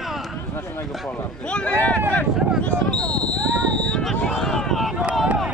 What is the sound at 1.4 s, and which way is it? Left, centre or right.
Speech, centre.